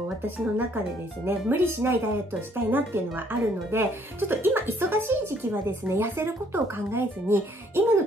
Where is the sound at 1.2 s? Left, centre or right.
Right.